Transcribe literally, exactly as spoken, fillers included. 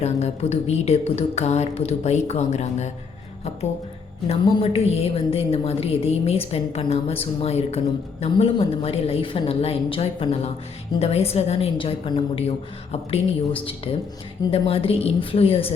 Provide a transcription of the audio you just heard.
புது வீடு, புது கார், புது பைக் வாங்குறாங்க. அப்போது நம்ம மட்டும் ஏன் வந்து இந்த மாதிரி எதையுமே ஸ்பெண்ட் பண்ணாமல் சும்மா இருக்கணும்? நம்மளும் அந்த மாதிரி லைஃப்பை நல்லா என்ஜாய் பண்ணலாம், இந்த வயசில் தானே என்ஜாய் பண்ண முடியும் அப்படின்னு யோசிச்சுட்டு இந்த மாதிரி இன்ஃப்ளூயன்சர்ஸ்.